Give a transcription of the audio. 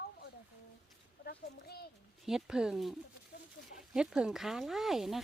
เห็ดเผิ้ง เห็ดเผิ้งขาลายนะ